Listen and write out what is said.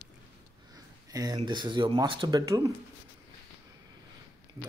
And this is your master bedroom.